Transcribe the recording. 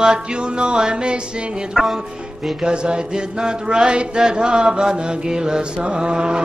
But you know I may sing it wrong, because I did not write that Hava Nagila song.